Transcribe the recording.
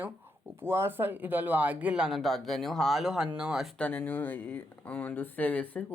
ಉಪವಾಸ ಇರಲು ಆಗಿಲ್ಲ ಅನ್ನೋದಾದರೆ ನೀವು ಹಾಲು ಹಣ್ಣು ಅಷ್ಟನ್ನೇ ನೀವು ಒಂದು ಸೇವಿಸಿ.